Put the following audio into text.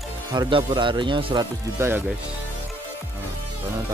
Harga per areanya 100 juta ya guys. Nah, karena